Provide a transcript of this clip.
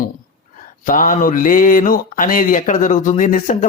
తాను లేను అనేది ఎక్కడ జరుగుతుంది? నిస్సంకల్ప.